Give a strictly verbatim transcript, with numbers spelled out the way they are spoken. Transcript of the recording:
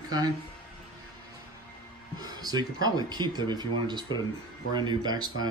Kind. So you could probably keep them if you want to just put a brand new backsplash.